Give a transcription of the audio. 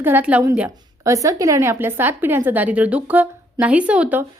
घरात लावून द्या. असं केल्याने आपल्या 7 पिढ्यांचं दारिद्र्य दुःख नाहीसं होतं.